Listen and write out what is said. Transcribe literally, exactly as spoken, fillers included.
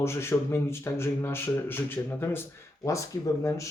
Może się odmienić także i nasze życie. Natomiast łaski wewnętrzne